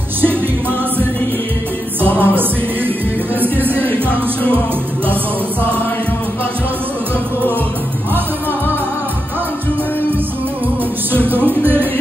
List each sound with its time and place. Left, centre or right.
2.0 s music: left
3.3 s music: right
3.7 s music: left
11.1 s music: right